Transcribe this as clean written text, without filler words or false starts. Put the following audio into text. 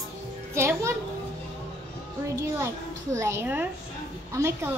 That one, where do you like player? I'll make a.